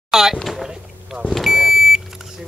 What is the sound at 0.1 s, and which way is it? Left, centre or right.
Speech, centre.